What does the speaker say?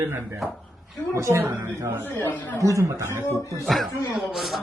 했는데, 요새는 저 부주면 다 했고 끝이야.